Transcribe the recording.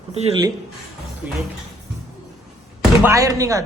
कुठे शिरली तू? ये. तू बाहेर निघा.